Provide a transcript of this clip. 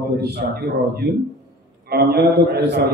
Syakir Rahim lam yaduk.